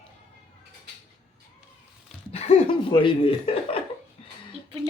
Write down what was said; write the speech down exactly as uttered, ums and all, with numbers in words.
పోయింది. ఇప్పుడు.